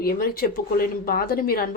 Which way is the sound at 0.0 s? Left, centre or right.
Left.